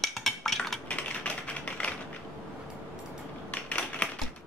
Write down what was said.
(no speech)